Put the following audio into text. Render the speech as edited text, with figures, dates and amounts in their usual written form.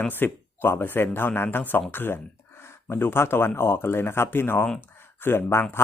ง10 กว่าเปอร์เซ็นต์เท่านั้นทั้งสองเขื่อน มาดูภาคตะวันออกกันเลยนะครับ พี่น้องเขื่อนบางพ